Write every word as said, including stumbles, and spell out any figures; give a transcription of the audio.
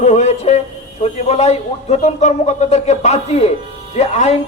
হয়েছে। সচিবালয় ঊর্ধ্বতন কর্মকর্তাদেরকে বাঁচিয়ে যে আইন।